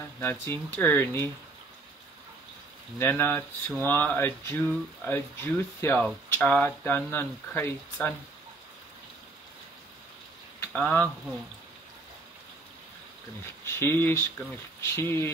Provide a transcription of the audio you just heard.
Nadzint'erni. Nena tsua aju thial ch'a danan kai tsan. Ahu. Gunalchéesh, gunalchéesh.